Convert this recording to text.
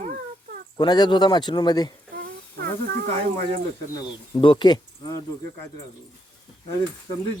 कोणाच्यात होता माचनूरमध्ये? कोणाचं ते काय माझ्या लक्षात नाही बाबा. डोके. हा, डोके काय त्रास नाही समजी.